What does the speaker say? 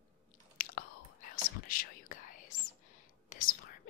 Oh, I also want to show you guys this farm.